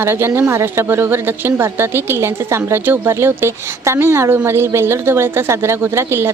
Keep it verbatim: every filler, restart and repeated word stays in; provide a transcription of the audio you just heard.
महाराजांनी महाराष्ट्राबरोबर दक्षिण भारतातही किल्ल्यांचे साम्राज्य उभारले होते. तामिळनाडूमधील वेल्लोरजवळचा साजरा गुजरा किल्ला.